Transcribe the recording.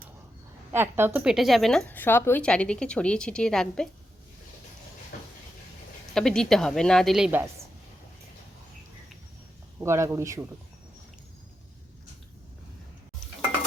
একটাও তো পেটে যাবে না, সব ওই চারিদিকে ছড়িয়ে ছিটিয়ে রাখবে। তবে দিতে হবে, না দিলেই ব্যাস গড়াগড়ি শুরু।